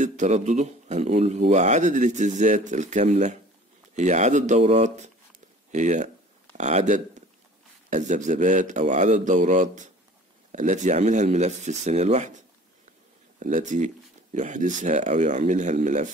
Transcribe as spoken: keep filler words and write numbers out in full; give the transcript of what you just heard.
تردده هنقول هو عدد الاهتزازات الكاملة هي عدد دورات، هي عدد الذبذبات أو عدد دورات التي يعملها الملف في الثانية الواحدة، التي يحدثها أو يعملها الملف.